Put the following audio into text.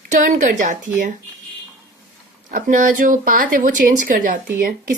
Turn कर जाती है, अपना जो पाथ है वो चेंज कर जाती है।